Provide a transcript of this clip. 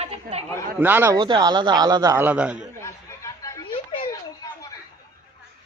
না না, ওতে আলাদা আলাদা আলাদা আছে।